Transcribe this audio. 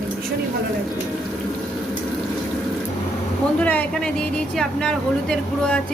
ভীষণই ভালো লাগবে। বন্ধুরা, এখানে দিয়ে দিয়েছি আপনার হলুদের গুঁড়ো আছে।